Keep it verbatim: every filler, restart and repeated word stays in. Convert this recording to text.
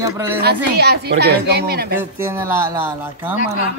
Pero le dije así, así, así ¿Por qué? Como usted tiene la, la, la cámara.